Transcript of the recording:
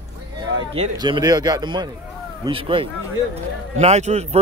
I get it. Jimmy Dale got the money. We straight. Nitrous.